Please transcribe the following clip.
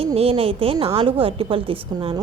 నేనైతే 4 అరటిపళ్ళు తీసుకున్నాను.